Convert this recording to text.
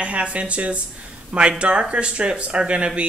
1.5 inches. My darker strips are going to be